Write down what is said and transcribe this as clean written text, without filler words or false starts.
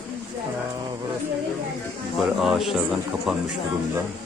Yukarı ağaçlardan kapanmış durumda.